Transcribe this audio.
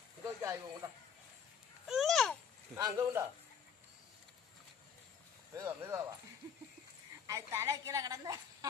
இங்க வச்சு ஆய்வு உண்டா? அங்க உண்டா? மெதுவா மெதுவா வா. அது தலை கீழே கிடந்த.